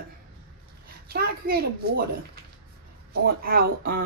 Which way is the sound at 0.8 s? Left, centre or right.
Right.